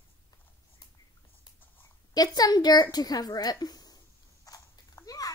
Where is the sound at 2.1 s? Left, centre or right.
Left.